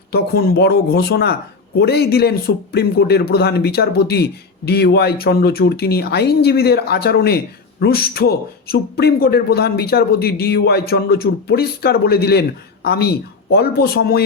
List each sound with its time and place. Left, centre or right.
0.1 s a man's voice: left